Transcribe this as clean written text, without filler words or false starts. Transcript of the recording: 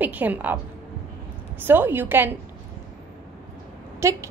Pick him up. So you can tick.